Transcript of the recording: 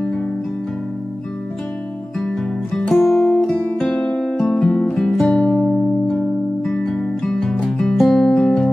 (no speech)